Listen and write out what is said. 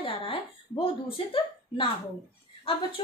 जा रहा है वो दूषित ना हो। अब बच्चों।